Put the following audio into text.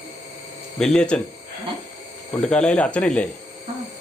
വല്യച്ഛൻ. ഏ? കുണ്ടിക്കാലയിലെ അച്ഛനില്ലേ? ആ.